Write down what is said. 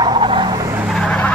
(no speech)